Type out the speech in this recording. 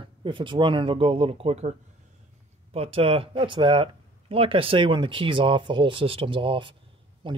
If it's running, it'll go a little quicker. But that's that. Like I say, when the key's off, the whole system's off. When